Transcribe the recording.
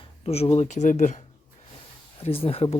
Дуже великий вибір різних риболовних.